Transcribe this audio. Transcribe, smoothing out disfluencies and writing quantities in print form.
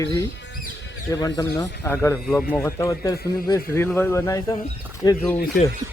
એ પણ તમને આગળ બ્લોગમાં બતાવો. અત્યારે સુનિલભાઈ રીલ બનાવી છે ને, એ જોવું છે.